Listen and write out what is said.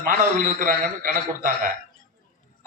மாணவர்கள் இருக்கிறாங்கன்னு கணக்கு கொடுத்தாங்க.